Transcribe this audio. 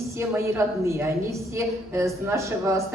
Все мои родные, они все с нашего.